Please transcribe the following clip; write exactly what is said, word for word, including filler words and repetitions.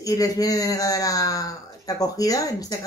Y les viene denegada la, la acogida, en este caso.